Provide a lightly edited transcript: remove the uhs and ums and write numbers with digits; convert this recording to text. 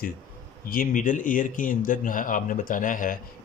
ये middle ear के अंदर जो है आपने बताना है।